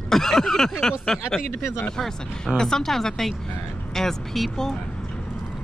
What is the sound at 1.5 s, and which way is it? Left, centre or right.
Speech, left.